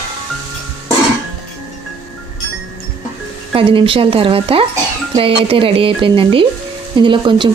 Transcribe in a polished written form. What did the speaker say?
10 నిమిషాల తర్వాత ఫ్రై అయితే రెడీ అయిపోయిందండి. ఇందులో కొంచెం